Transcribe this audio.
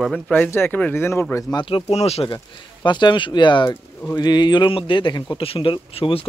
পারবেন। প্রাইসটা একেবারে রিজনেবল প্রাইস, মাত্র 1500 টাকা। ফার্স্টে আমি ইয়েলোর মধ্যে দেখেন কত সুন্দর সবুজ।